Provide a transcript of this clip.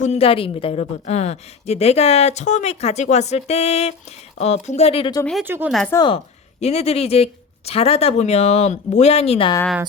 분갈이입니다, 여러분. 이제 내가 처음에 가지고 왔을 때 분갈이를 좀 해주고 나서 얘네들이 이제 자라다 보면 모양이나.